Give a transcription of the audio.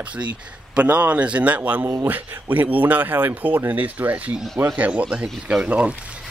Absolutely bananas in that one. We'll know how important it is to actually work out what the heck is going on.